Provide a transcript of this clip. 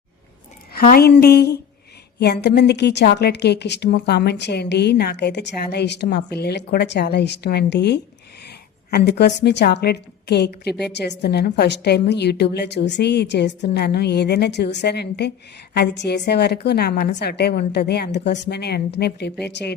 Hi అండి, ఎంతమందికి chocolate cake ఇష్టమో కామెంట్ చేయండి. నాకైతే చాలా ఇష్టం, మా పిల్లలకి కూడా చాలా ఇష్టం అండి. అందుకోసమే chocolate cake prepare చేస్తున్నాను. ఫస్ట్ టైం యూట్యూబ్లో చూసి చేస్తున్నాను. ఏదైనా చూసానంటే అది చేసే వరకు నా మనసు అటే ఉంటుంది. అందుకోసమే వెంటనే ప్రిపేర్.